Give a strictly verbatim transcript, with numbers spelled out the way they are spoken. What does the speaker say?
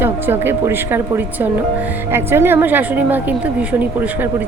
চকচকে পরিষ্কার পরিচ্ছন্ন। অ্যাকচুয়ালি আমার শাশুড়ি মা কিন্তু ভীষণই পরিষ্কার।